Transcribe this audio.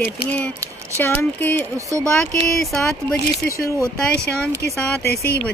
रहती हैं। शाम के सुबह के 7 बजे से शुरू होता है, शाम के 7 ऐसे ही बज।